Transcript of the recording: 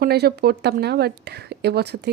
এসব করতাম না, বাট এবছর থেকে।